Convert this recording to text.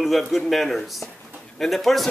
Who have good manners. And the person